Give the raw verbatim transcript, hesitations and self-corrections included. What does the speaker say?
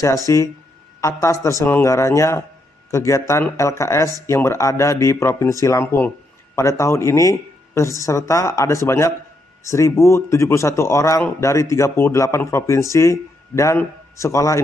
Apresiasi atas terselenggaranya kegiatan L K S yang berada di Provinsi Lampung. Pada tahun ini peserta ada sebanyak seribu tujuh puluh satu orang dari tiga puluh delapan provinsi dan sekolah.